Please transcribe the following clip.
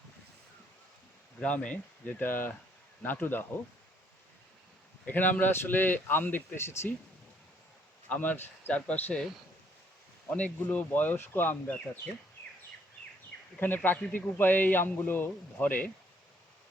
গ্রামে, যেটা নাটুদাহ। এখানে আমরা আসলে আম দেখতে এসেছি। আমার চারপাশে অনেকগুলো বয়স্ক আম গাছ আছে। এখানে প্রাকৃতিক উপায়ে এই আমগুলো ধরে।